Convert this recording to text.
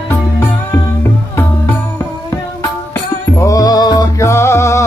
Oh.